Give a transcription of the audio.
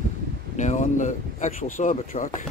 Now on the actual Cybertruck,